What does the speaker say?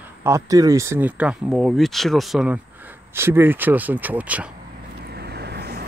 앞뒤로 있으니까 뭐 위치로서는, 집의 위치로서는 좋죠.